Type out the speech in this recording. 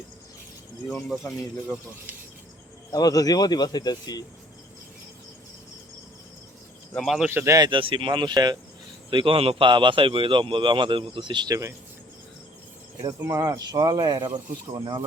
জীবন বাঁচানি হইলে ব্যাপার। আমরা তো জীবনই বাঁচাইতেছি না, মানুষটা দেখাইতেছি, মানুষে তুই কখনো পা বাঁচাইবো এরকম ভাবে আমাদের মতো সিস্টেমে। এটা তোমার সকালের আবার খোঁজ খবর নেওয়া।